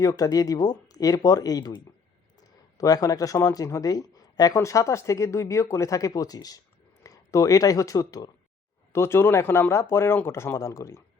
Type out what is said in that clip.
বিয়োগটা দিয়ে দিব, এরপর এই 2। তো এখন একটা সমান চিহ্ন দেই। এখন 27 থেকে 2 বিয়োগ করলে থাকে 25। তো এটাই হচ্ছে উত্তর। তো চলুন এখন আমরা পরের অঙ্কটা সমাধান করি।